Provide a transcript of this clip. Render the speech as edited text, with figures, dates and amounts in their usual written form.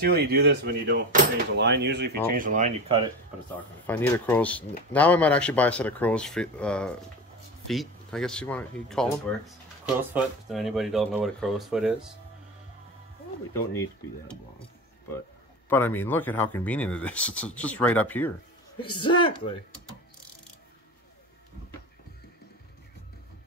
You only do this when you don't change the line. Usually if you change the line, you cut it, put a sock on it. If I need a crow's, now I might actually buy a set of crow's feet, I guess you want to call them. This works. Crow's foot, if anybody don't know what a crow's foot is, probably don't need to be that long, but. But I mean, look at how convenient it is. It's just right up here. Exactly.